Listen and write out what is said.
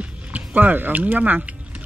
Coi không dám ăn.